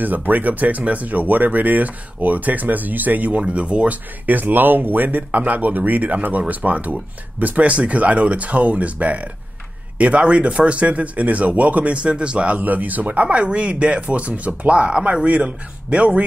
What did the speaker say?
A breakup text message or whatever it is, or a text message you saying you want a divorce, it's long-winded. I'm not going to read it. I'm not going to respond to it, especially because I know the tone is bad. If I read the first sentence and it's a welcoming sentence, like I love you so much, I might read that for some supply. I might read they'll read.